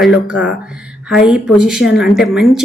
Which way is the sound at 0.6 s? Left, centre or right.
Centre.